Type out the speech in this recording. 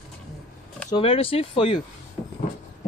So very safe for you.